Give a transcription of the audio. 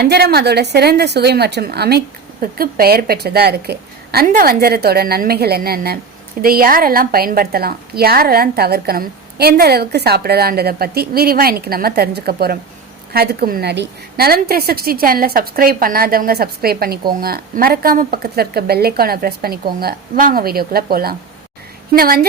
வஞ்சரம் அதோட சிறந்த சுவை மற்றும் அமைப்புக்கு பெயர் பெற்றதா இருக்கு. அந்த வஞ்சரத்தோட நன்மைகள் என்னென்ன, இதை யாரெல்லாம் பயன்படுத்தலாம், யாரெல்லாம் தவிர்க்கணும், எந்த அளவுக்கு சாப்பிடலான்றதை பத்தி விரிவா இன்னைக்கு நம்ம தெரிஞ்சுக்க போறோம். அதுக்கு முன்னாடி நலம் 360 சேனலை சப்ஸ்கிரைப் பண்ணாதவங்க சப்ஸ்கிரைப் பண்ணிக்கோங்க. மறக்காம பக்கத்துல இருக்க பெல் ஐக்கானை ப்ரெஸ் பண்ணிக்கோங்க. வாங்க வீடியோக்குள்ள போலாம். இந்த வஞ்சரம்.